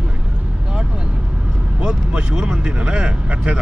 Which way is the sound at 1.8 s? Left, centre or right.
Right.